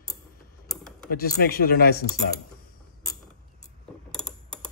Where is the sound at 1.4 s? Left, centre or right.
Left.